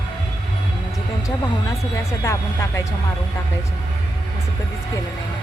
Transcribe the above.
म्हणजे त्यांच्या भावना सगळ्या अशा दाबून टाकायच्या, मारून टाकायच्या, असं कधीच केलं नाही.